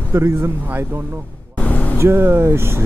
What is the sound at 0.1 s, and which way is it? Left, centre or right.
Speech, right.